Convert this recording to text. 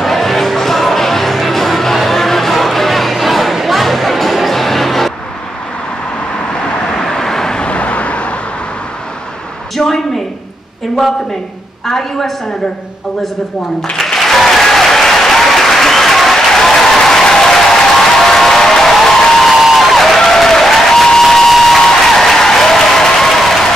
Join me in welcoming our U.S. Senator Elizabeth Warren.